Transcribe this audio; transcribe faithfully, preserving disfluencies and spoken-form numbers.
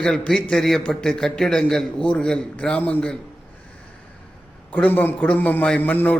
பீத்தெறியப்பட்டு கட்டிடங்கள், ஊர்கள், கிராமங்கள், குடும்பம் குடும்பமாய் மண்ணோடு.